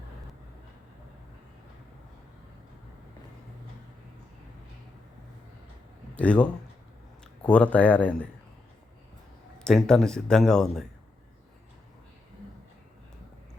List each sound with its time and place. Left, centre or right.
6.1 s speech: centre
9.6 s speech: centre